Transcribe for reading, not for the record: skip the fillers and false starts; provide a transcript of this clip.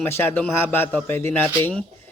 Masyado mahaba to, pwede nating